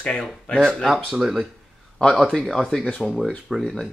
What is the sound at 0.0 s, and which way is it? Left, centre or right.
Speech, centre.